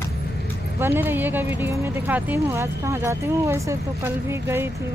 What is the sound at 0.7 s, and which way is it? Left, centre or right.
Speech, centre.